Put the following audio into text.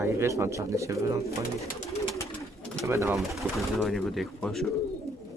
I wiesz, czarny się wyląd po nich. Nie będę wam pokazywał, nie będę ich płoszył.